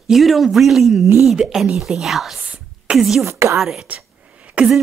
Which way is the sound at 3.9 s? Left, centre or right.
Right.